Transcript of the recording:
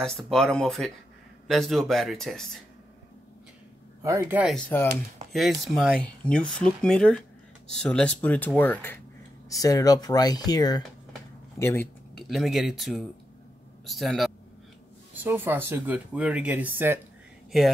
That's the bottom of it. Let's do a battery test. All right, guys, here's my new Flukemeter. So let's put it to work. Set it up right here. Let me get it to stand up. So far, so good. We already get it set here.